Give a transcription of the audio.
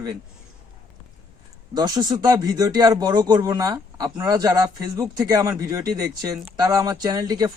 দর্শক শ্রোতা, ভিডিওটি আর বড় করব না। আপনারা যারা ফেসবুক থেকে আমার ভিডিওটি দেখছেন তারা আমার চ্যানেলটিকে